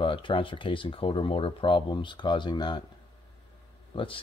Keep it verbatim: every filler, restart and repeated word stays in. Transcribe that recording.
Uh, transfer case encoder motor problems causing that. Let's see.